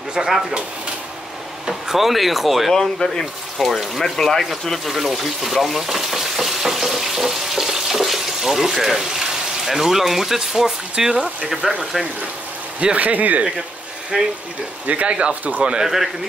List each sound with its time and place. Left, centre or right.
0.4 s speech: centre
1.7 s speech: centre
2.7 s speech: centre
3.5 s speech: centre
4.8 s frying: centre
12.9 s speech: right
14.1 s speech: centre
14.9 s speech: right
15.8 s speech: centre